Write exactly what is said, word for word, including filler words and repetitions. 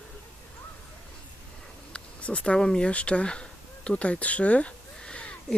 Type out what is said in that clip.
Zostało mi jeszcze tutaj trzy. I